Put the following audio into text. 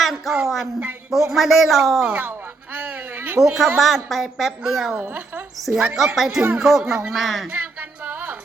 านก่อน ปุ๊ไม่ได้รอ ปุ๊เข้าบ้านไปแป๊บเดียว เสือก็ไปถึงโคกหนองนา ทางกันบ่